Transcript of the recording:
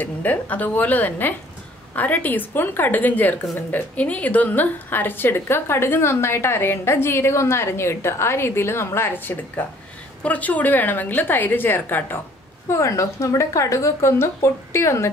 ഉണ്ട്. അതുപോലെ തന്നെ അര ടീസ്പൂൺ കടുകും ചേർക്കുന്നുണ്ട്. ഇനി ഇതൊന്ന് അരച്ചെടുക്കുക. കടുക് നന്നായിട്ട് അരയണ്ട, ജീരകം ഒന്ന് അരഞ്ഞു കിട്ടുക. ആ രീതിയിൽ നമ്മൾ അരച്ചെടുക്കുക. കുറച്ചുകൂടി വേണമെങ്കിൽ തൈര് ചേർക്കാം കേട്ടോ. ഇപ്പോൾ കണ്ടോ, നമ്മുടെ കടുകൊക്കെ ഒന്ന് പൊട്ടി വന്നിട്ടുണ്ട്.